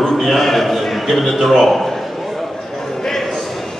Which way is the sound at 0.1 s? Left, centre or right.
Centre.